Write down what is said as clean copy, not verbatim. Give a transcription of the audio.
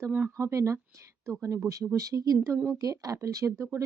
তো আমার হবে না। তো ওখানে বসে বসেই কিন্তু আমি ওকে অ্যাপেল সেদ্ধ করে।